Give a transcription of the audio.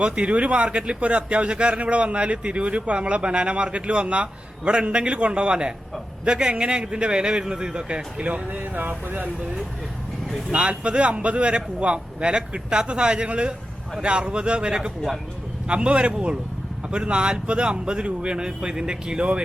ഇപ്പോൾ തിരൂര് മാർക്കറ്റിൽ ഇപ്പോൾ ഒരു അത്യാവശ്യക്കാരൻ ഇവിടെ വന്നാൽ തിരൂര് നമ്മളെ ബനാന മാർക്കറ്റിൽ വന്നാൽ ഇവിടെ ഉണ്ടെങ്കിൽ കൊണ്ടുപോകാല്ലേ? ഇതൊക്കെ എങ്ങനെയാണ് ഇതിന്റെ വില വരുന്നത്? ഇതൊക്കെ കിലോ 40, 50. 40, 50 വരെ പോവാം. വില കിട്ടാത്ത സാഹചര്യങ്ങൾ ഒരു 60 വരെയൊക്കെ പോവാം, 50 വരെ പോവുള്ളൂ. അപ്പോൾ ഒരു 40, 50 രൂപയാണ് ഇപ്പോൾ ഇതിന്റെ കിലോ.